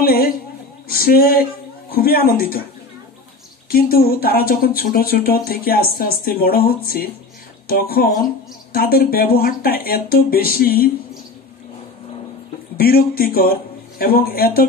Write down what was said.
ফলে সে খুবই আনন্দিত। কিন্তু তারা যখন ছোট ছোট থেকে আস্তে আস্তে বড় হচ্ছে, তখন তাদের ব্যবহারটা এত বেশি বিরক্তিকর এবং এত